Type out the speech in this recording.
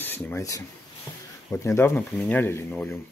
Снимайте. Вот недавно поменяли линолеум.